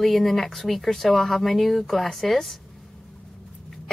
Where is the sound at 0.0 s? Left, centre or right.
Centre.